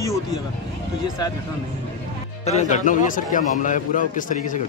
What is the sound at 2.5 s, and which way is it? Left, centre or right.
A man's voice, left.